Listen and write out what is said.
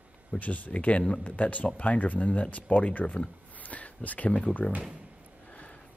Which is, again, that's not pain driven, then that's body driven, that's chemical driven.